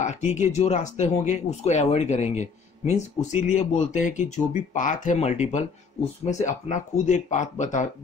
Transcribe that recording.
बाकी के जो रास्ते होंगे उसको अवॉइड करेंगे। मीन्स उसी लिए बोलते हैं कि जो भी पाथ है मल्टीपल, उसमें से अपना खुद एक पाथ बता।